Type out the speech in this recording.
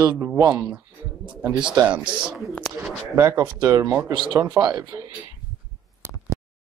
One, and he stands. Back after Marcus turn 5.